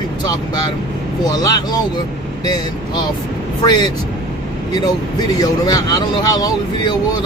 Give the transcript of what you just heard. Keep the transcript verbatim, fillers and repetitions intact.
People talking about him for a lot longer than uh, Fred's, you know, video. No matter, I don't know how long the video was.